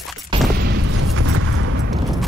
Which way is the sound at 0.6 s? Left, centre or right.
Right.